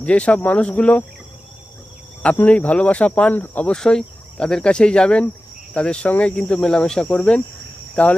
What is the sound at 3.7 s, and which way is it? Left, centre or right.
Cricket, centre.